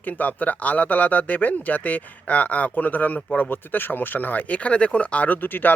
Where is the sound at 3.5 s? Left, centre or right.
Left.